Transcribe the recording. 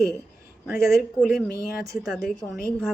মানে যাদের কোলে মেয়ে আছে তাদেরকে অনেক।